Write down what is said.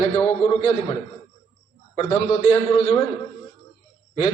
કે ઓ ગુરુ ક્યાંથી મળે? પ્રથમ તો દેહ ગુરુ જોવે ને.